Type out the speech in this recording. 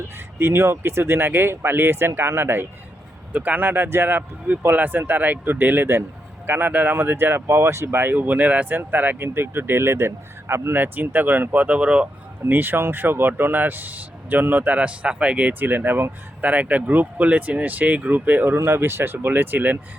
তিনিও কিছুদিন আগে পালিয়েছেন কানাডায়। তো কানাডার যারা পিপল আছেন তারা একটু ঢেলে দেন। কানাডার আমাদের যারা প্রবাসী ভাই ও বোনেরা আছেন তারা কিন্তু একটু ঢেলে দেন। আপনারা চিন্তা করেন কত বড় নৃশংস ঘটনার জন্য তারা সাফাই গিয়েছিলেন এবং তারা একটা গ্রুপ খুলেছিলেন। সেই গ্রুপে অরুণা বিশ্বাস বলেছিলেন।